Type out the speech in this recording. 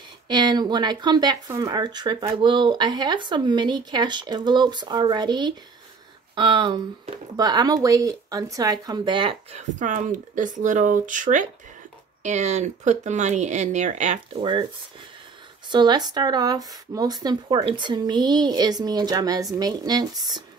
And when I come back from our trip, I have some mini cash envelopes already. But I'm gonna wait until I come back from this little trip and put the money in there afterwards. So let's start off. Most important to me is me and Jahmez maintenance.